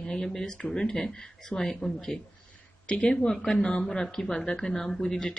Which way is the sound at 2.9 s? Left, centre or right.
Left.